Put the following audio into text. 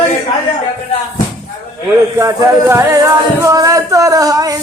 ওই কাঁঠাল গায়ে তোর হয়।